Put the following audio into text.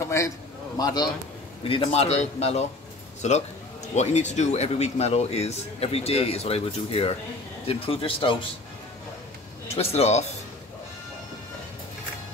Come in, model. We need a model, Mello. So look, what you need to do every week, Mello, is every day is what I would do here. To improve your stout, twist it off.